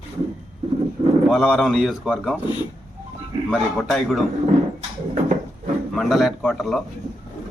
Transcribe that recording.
పోలవరం నియోజకవర్గం మరి బుట్టాయిగూడెం మండల హెడ్ క్వార్టర్లో.